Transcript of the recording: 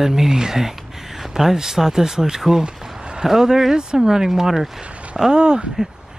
Doesn't mean anything. But I just thought this looked cool. Oh, there is some running water. Oh.